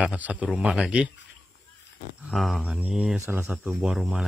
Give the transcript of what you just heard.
Satu rumah lagi. Ha, ini salah satu buah rumah.